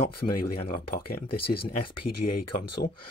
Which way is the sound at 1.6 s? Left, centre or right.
Left.